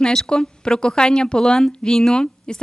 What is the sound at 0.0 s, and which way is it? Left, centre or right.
Speech, centre.